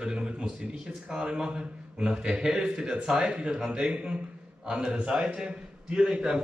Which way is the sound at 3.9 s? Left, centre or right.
Right.